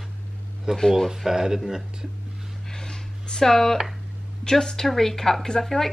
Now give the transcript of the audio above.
The whole affair, didn't it? So, just to recap, because I feel like